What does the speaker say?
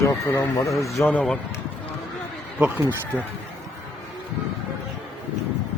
Falan var, eczane var. Bakın işte.